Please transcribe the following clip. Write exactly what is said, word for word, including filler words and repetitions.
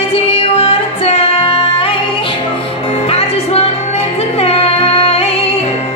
Do you wanna die? I just wanna live tonight.